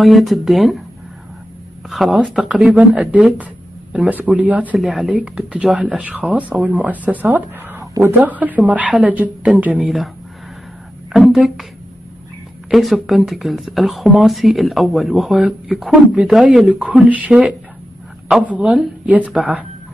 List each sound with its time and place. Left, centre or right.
0.0 s speech: centre
1.9 s speech: centre
2.4 s speech: centre
4.7 s speech: centre
5.1 s speech: centre
11.1 s speech: centre
12.6 s speech: centre
15.9 s speech: centre